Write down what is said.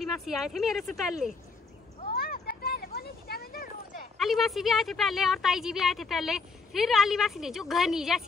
मासी आए थे मेरे से पहले, आली मासी भी आए थे पहले और ताई जी भी आए थे पहले। फिर आली मासी ने जो घनी जैसी।